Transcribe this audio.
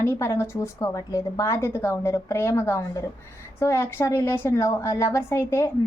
Money పరంగా చూసుకోవట్లేదు, బాధ్యతగా ఉండరు, ప్రేమగా ఉండరు. So extra relation lovers అయితే.